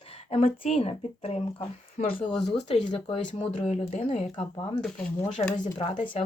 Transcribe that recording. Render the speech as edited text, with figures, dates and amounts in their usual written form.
Емоційна підтримка, можливо, зустріч з якоюсь мудрою людиною, яка вам допоможе розібратися.